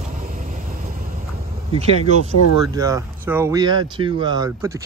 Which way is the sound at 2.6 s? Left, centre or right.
Centre.